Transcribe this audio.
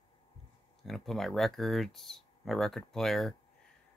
I'm going to put my records, my record player.